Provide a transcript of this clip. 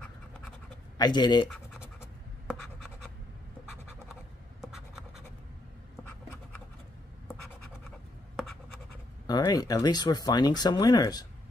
I did it. All right, at least we're finding some winners.